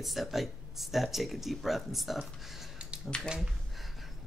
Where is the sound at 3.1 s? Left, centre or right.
Left.